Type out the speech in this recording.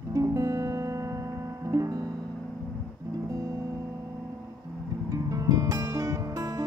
(no speech)